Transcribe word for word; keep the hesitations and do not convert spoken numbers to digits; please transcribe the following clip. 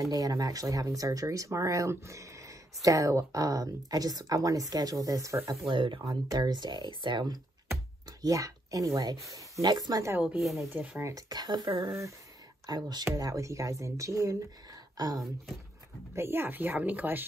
Monday, and I'm actually having surgery tomorrow. So um, I just, I want to schedule this for upload on Thursday. So yeah, anyway, next month I will be in a different cover. I will share that with you guys in June. Um, but yeah, if you have any questions,